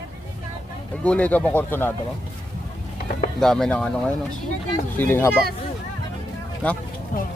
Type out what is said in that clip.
May gulay ka bang kursunada, ma'am? Ang dami ng ano ngayon, no? Siling haba. No?